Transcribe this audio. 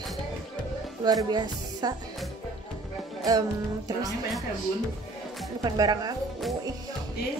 Luar biasa. Terus Barangnya banyak ya, Bun. Bukan barang aku, ih. Ih.